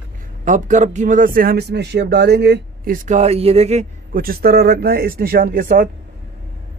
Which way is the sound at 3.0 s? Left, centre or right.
Right.